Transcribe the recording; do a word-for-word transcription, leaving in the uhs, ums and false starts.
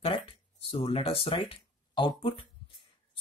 Correct? So let us write output.